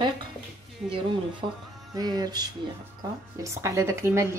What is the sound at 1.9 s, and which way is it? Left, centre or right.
Speech, centre.